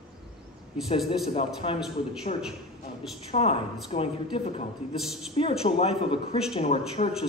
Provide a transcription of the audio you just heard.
He says this about times where the church is tried, it's going through difficulty. The spiritual life of a Christian or a church is